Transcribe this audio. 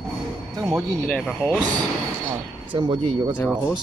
这个模具里 They have a hose. 啊，这个模具有个槽。 Have a hose.